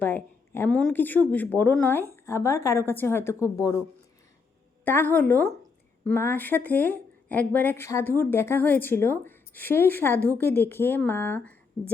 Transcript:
পায়। এমন কিছু বড় নয়, আবার কারো কাছে হয়তো খুব বড়। তা হলো, মার সাথে একবার এক সাধুর দেখা হয়েছিল। সেই সাধুকে দেখে মা।